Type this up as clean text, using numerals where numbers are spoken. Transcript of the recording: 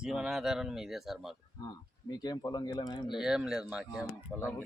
జీవనాధారం ఇదే సార్ మాకు. మీకేం పొలం గిలం ఏం లేదు? ఏం లేదు మాకేం పొలం.